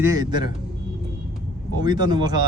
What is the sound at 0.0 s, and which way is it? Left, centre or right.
Speech, centre.